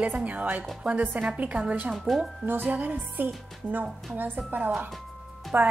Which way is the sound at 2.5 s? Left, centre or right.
Right.